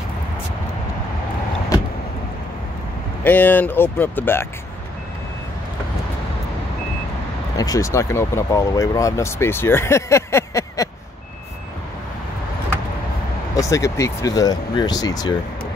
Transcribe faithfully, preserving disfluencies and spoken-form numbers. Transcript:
And open up the back. Actually, it's not gonna open up all the way. We don't have enough space here. Let's take a peek through the rear seats here.